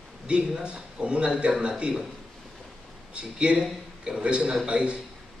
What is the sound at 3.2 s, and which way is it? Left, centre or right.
A man's voice, right.